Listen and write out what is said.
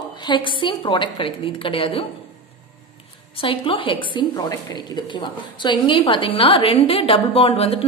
ஹெக்ஸின் product கிடைக்குது. இது கிடையாது, சைக்ளோஹெக்சின் ப்ராடக்ட் கிடைக்குது. ஓகேவா? ஸோ இங்கேயும் பார்த்தீங்கன்னா ரெண்டு டபுள் பாண்ட் வந்துட்டு.